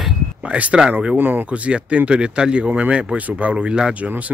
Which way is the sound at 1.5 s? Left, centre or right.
Right.